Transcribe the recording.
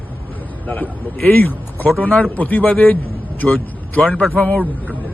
এই ঘটনার প্রতিবাদে জয়েন্ট প্ল্যাটফর্ম।